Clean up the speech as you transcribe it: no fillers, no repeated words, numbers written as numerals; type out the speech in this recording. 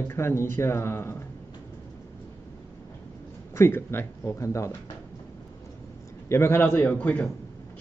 看一下 Quick，来，我看到的，有没有看到这有 Quick？